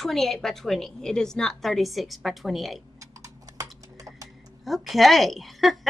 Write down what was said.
28 by 20. It is not 36 by 28. Okay.